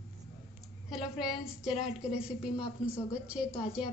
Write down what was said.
Hello friends, જરા હટકે રેસીપીમાં આપનું સ્વાગત છે. તો આજે